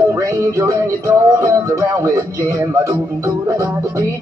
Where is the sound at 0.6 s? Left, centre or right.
Right.